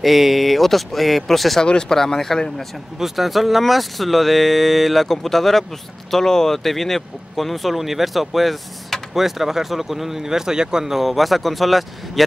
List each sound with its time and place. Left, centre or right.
0.0 s speech: centre
1.6 s speech: left
3.0 s speech: centre; by 10.9 s right
10.9 s speech: centre